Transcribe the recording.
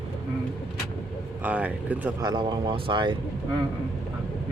ไปขึ้นสะพานระวังมอไซค์ อืมอืม